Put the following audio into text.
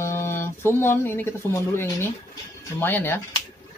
Summon, ini kita summon dulu yang ini. Lumayan ya.